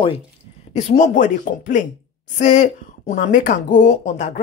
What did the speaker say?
The small boy dey complain say una make am go underground.